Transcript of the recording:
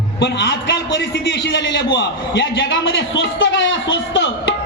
पण आजकाल परिस्थिती अशी झालेली आहे बुवा, या जगामध्ये स्वस्त काय स्वस्त.